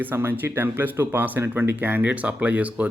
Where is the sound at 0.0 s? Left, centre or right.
Right.